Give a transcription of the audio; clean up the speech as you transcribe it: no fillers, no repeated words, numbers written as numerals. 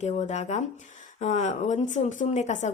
ಹೋದಾಗ ಒಂದು ಸುಮ್ಮನೆ ಕಸ.